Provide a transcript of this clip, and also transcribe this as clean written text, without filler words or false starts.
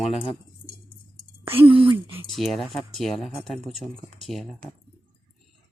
มาแล้วครับ ไปนู่น เขี่ยแล้วครับเขี่ยแล้วครับท่านผู้ชมครับเขี่ยแล้วครับ